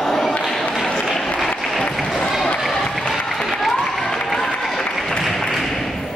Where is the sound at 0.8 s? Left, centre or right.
Centre.